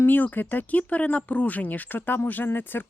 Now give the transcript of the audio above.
Мілки такі перенапружені, що там уже не циркулює.